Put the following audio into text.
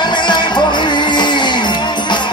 Μιλάει πολύ.